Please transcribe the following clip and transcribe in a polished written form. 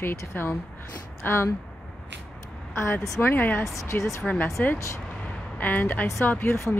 To film. This morning I asked Jesus for a message, and I saw a beautiful